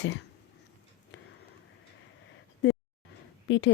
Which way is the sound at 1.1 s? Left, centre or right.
Left.